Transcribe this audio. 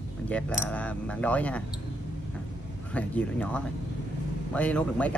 Mình dẹp là bạn đói nha. Chiều nó nhỏ thôi, mới nuốt được mấy.